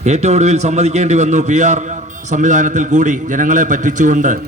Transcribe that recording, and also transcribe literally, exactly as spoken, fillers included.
ഏറ്റവും ഒടുവിൽ സമ്മതിക്കേണ്ടി വന്നു, പി ആർ സംവിധാനത്തിൽ കൂടി ജനങ്ങളെ പറ്റിച്ചുകൊണ്ട്.